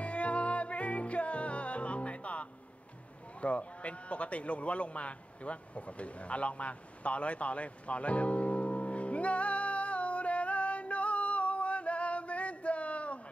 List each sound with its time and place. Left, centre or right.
0.0 s music: left
3.3 s sheep: left